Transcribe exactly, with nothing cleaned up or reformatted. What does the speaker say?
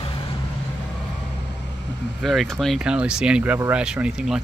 Looking very clean, can't really see any gravel rash or anything like